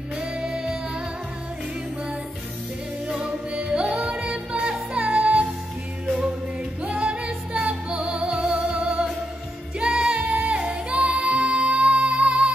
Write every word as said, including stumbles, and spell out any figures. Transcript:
Me da igual, de lo peor he pasado y lo mejor está por llegar.